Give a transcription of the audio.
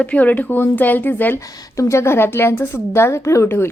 Favourite होऊन जाईल ती जाईल, तुमच्या घरातल्यांचं सुद्धा फेवरेट होईल.